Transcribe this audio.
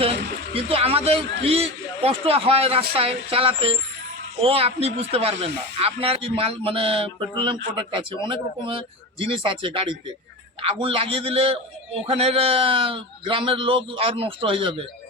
কিন্তু আমাদের কি কষ্ট হয় রাস্তায় চালাতে, ও আপনি বুঝতে পারবেন না। আপনার কি মাল মানে পেট্রোলিয়াম প্রোডাক্ট আছে, অনেক রকমের জিনিস আছে গাড়িতে, আগুন লাগিয়ে দিলে ওখানের গ্রামের লোক আর নষ্ট হয়ে যাবে।